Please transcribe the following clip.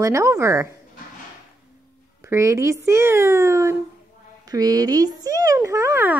Over. Pretty soon. Pretty soon, huh?